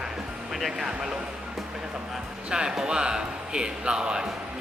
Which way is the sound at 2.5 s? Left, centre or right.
Centre.